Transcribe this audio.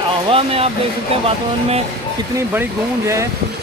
हवा में आप देख सकते हैं वातावरण में कितनी बड़ी गूंज है।